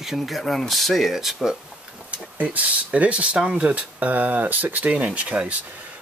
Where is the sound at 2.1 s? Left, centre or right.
Right.